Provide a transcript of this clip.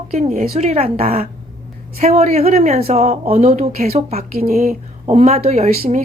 섞인 예술이란다. 세월이 흐르면서 언어도 계속 바뀌니 엄마도 열심히.